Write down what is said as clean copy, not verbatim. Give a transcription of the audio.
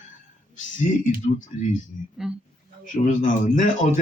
Всі йдуть різні. Щоб ви знали, не один.